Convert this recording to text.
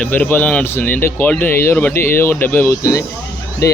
70 రూపాయలు నడుస్తుంది. అంటే క్వాలిటీ ఏదో ఒకటి బట్టి ఏదో ఒకటి 70 పోతుంది. అంటే.